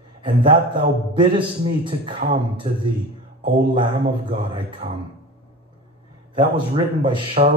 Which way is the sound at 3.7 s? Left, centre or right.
Centre.